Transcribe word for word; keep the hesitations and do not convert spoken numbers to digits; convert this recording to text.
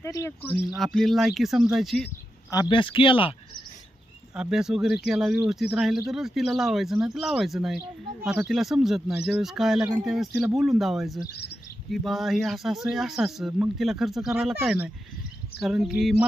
तरी एक हम्म, आपली लायकी समजायची. अभ्यास केला, अभ्यास वगैरे केला, व्यवस्थित राहिलं तरच तिला लावायचं, नाही तर लावायचं नाही. आता तिला समजत नाही, ज्यावेळेस काय लागेल त्यावेळेस तिला बोलून दावायचं की बा हे असं असं आहे, असं असं. मग तिला खर्च करायला काय नाही, कारण की मला.